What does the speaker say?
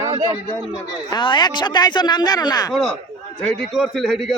হ্যাঁ, একসাথে আইছো, নাম জানো না? যেটি করছিল সেটিকে।